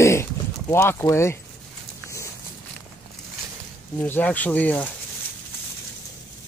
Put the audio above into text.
Walkway. And there's actually a